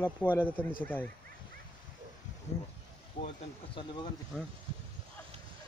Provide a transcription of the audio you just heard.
पोहायला जाताना दिसत आहे. पोहताना कसं चाललं बघा ना ते. हं?